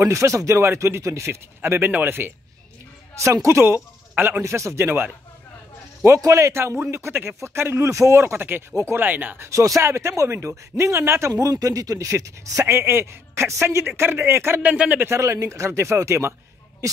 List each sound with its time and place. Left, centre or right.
0.0 s a man's voice: right
3.4 s a man's voice: right
6.0 s a man's voice: right
9.4 s speech: right
11.3 s a man's voice: right
14.6 s speech: centre
15.1 s speech: right